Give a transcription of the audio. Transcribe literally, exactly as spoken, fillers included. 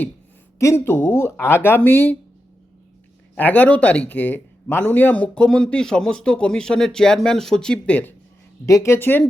কিন্তু আগামী এগারো তারিখে মাননীয় মুখ্যমন্ত্রী সমস্ত কমিশনের চেয়ারম্যান, সচিবদের ডেকেছেন।